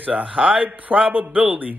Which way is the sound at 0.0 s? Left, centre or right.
Right.